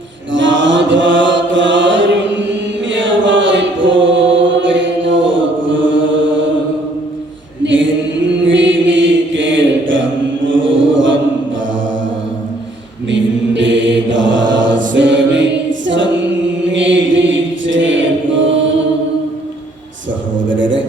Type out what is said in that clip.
നാഥാ, കാരുണ്യവായ്പോടെ നോക്കൂ, നിൻ വിളി കേട്ടങ്ങു അമ്മ, നിന്റെ ദാസനെ സന്നിധി ചേർക്കൂ. സഹോദരരെ.